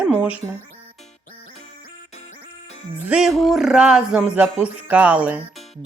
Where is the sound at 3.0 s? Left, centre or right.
Centre.